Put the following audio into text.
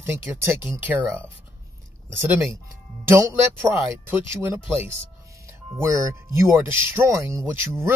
Think you're taking care of. Listen to me. Don't let pride put you in a place where you are destroying what you really